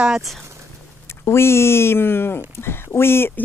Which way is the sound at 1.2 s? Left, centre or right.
Left.